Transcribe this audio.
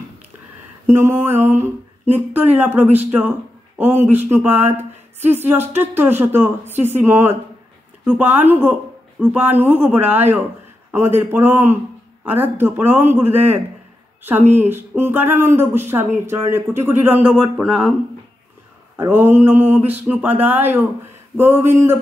নমো ওম নিত্যলীলা প্রবিষ্ট ওং বিষ্ণুপাদ শ্রী শ্রী অষ্টোত্তর শত শ্রী শ্রীমৎ রূপানুগবরায়, আমাদের পরম আরাধ্য পরম গুরুদেব স্বামী ওঙ্কারানন্দ গোস্বামীর চরণে কোটি কোটি দণ্ডবত প্রণাম। আর ওং নমো বিষ্ণুপাদায় গোবিন্দ।